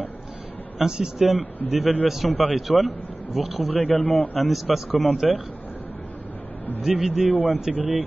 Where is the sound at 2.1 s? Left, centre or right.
Centre.